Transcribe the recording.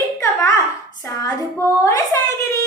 இருக்கவா சாது போல செல்கிறீர்.